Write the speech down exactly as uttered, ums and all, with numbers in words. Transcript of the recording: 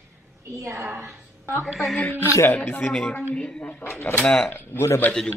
Iya. Aku pengen Ya, di sini. Orang-orang di foto. Karena gue udah baca juga.